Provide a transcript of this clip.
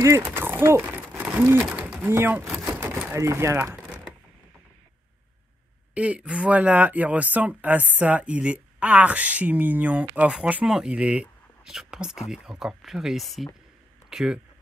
Il est trop mignon. Allez, viens là. Et voilà, il ressemble à ça. Il est archi mignon. Oh, franchement, il est... Je pense qu'il est encore plus réussi que